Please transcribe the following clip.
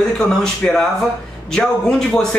Que eu não esperava de algum de vocês.